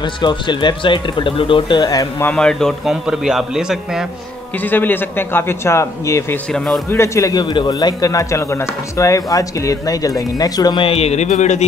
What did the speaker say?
इसके official website www.mamaearth.com पर भी आप ले सकते हैं, किसी से भी ले सकते हैं। काफ़ी अच्छा ये फेस सीरम है। और वीडियो अच्छी लगी हो वीडियो को लाइक करना, चैनल करना सब्सक्राइब। आज के लिए इतना ही, जल्द आएंगे नेक्स्ट वीडियो में। ये रिव्यू वीडियो थी।